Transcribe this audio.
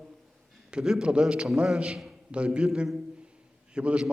Піди, продай, що маєш, дай бідним, і будеш.